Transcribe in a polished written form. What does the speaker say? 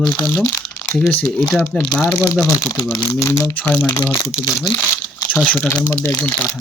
Condom, ঠিক আছে। এটা আপনি বারবার ব্যবহার করতে পারবেন, মিনিমাম 6 মাস ব্যবহার করতে পারবেন। 600 টাকার মধ্যে একদম পাঠানো।